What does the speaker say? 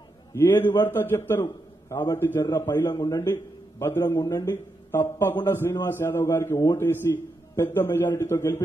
ఏది పడితే అది చెప్తారు. కాబట్టి జర్ర పైలంగా ఉండండి, భద్రంగా ఉండండి. తప్పకుండా శ్రీనివాస్ యాదవ్ గారికి ఓటేసి పెద్ద మెజారిటీతో గెలిపి.